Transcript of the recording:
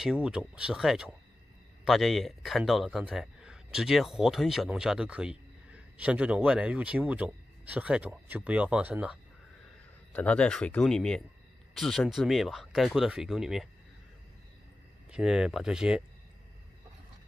侵物种是害虫，大家也看到了，刚才直接活吞小龙虾都可以。像这种外来入侵物种是害虫，就不要放生了，等它在水沟里面自生自灭吧，干枯的水沟里面。现在把这些。